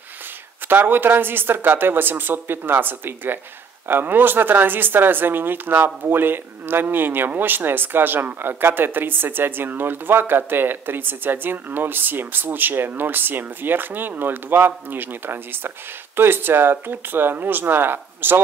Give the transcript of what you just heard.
Второй транзистор КТ815Г. Можно транзисторы заменить на менее мощные, скажем, КТ3102, КТ3107. В случае 0,7 верхний, 0,2 нижний транзистор. То есть тут нужно